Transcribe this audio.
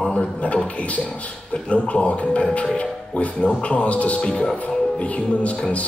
Armored metal casings that no claw can penetrate. With no claws to speak of, the humans can.